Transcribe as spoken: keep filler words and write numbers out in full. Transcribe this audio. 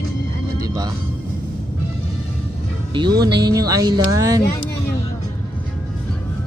O, diba? Ayun, ayun yung island. Yan, yan, yan.